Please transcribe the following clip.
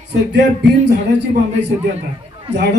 सध्या बिन झाडाची बांधाई सध्या आता झाड.